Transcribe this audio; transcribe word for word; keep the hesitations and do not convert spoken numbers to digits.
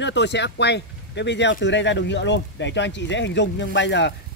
Tôi sẽ quay cái video từ đây ra đường nhựa luôn để cho anh chị dễ hình dung, nhưng bây giờ.